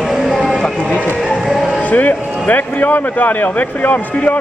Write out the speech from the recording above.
Pak een beetje. Stuur, weg voor die armen, Daniel. Weg voor die armen. Stuur die armen.